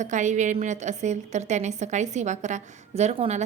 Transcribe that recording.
सकाळी वेळ मिळत असेल तर त्याने सकाळी सेवा करा. जर कोणाला.